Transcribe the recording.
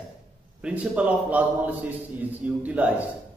Principle of plasmolysis is utilized.